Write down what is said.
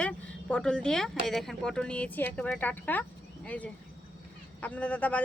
পটল দিয়ে, এই দেখেন পটল নিয়েছি একেবারে টাটকা। এই যে আপনাদের দাদা।